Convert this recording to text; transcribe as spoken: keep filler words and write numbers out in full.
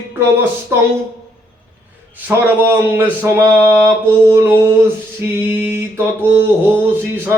ক্রমস্তং সর্বং সমাপনোসি ততো হোসি।